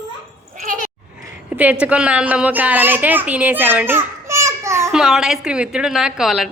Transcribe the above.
తెచ్చుకున్న అన్నము కారాలు అయితే తినేసామండి. మావాడు ఐస్ క్రీమ్ ఇత్తుడు, నాకు కావాలంట.